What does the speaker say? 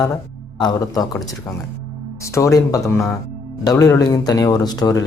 அவரை தோக்கடிச்சிருக்காங்க. ஸ்டோரின்னு பார்த்தோம்னா டபிள்யூடபிள்யூன்னு தனியாக ஒரு ஸ்டோரி.